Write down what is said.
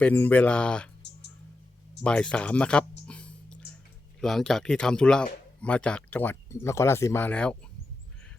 เป็นเวลา บ่าย 3นะครับ หลังจากที่ทำธุระมาจากจังหวัดนครราชสีมาแล้ว